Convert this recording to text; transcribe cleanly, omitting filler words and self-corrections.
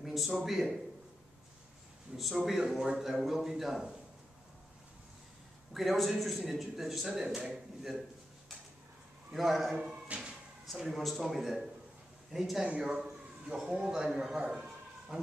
It means so be it. It means so be it, Lord, thy will be done. Okay, that was interesting that you said that, Mac. That, you know, somebody once told me that anytime you hold on your heart.